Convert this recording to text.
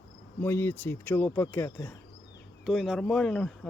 Мої ці пчолопакети. Той нормально.